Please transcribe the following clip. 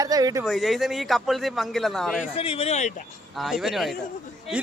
നേരത്തെ വീട്ടിൽ പോയി. ജെയ്സൺ ഈ കപ്പിൾസിൽ പങ്കില്ലെന്നാ പറയുന്നത്. ഇവനുമായിട്ടാ. ആ, ഇവനുമായിട്ട്.